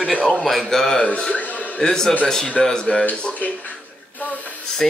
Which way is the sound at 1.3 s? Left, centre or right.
Left.